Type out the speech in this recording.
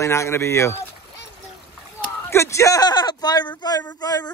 Not gonna be you. Good job! Fiver, fiver, fiver.